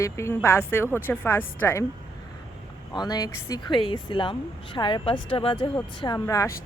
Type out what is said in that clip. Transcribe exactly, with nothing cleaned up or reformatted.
Sleeping বাসেও হচ্ছে first time, অনেক sick হয়ে গেছিলাম। সাড়ে পাঁচটা বাজে হচ্ছে আমরা আসছি।